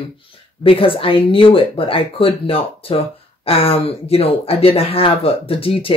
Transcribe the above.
Because I knew it, but I could not, I didn't have the details.